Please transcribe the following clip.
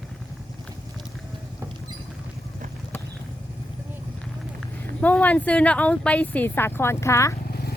เมื่อวันซืนเราเอาไปศรีสาครคะ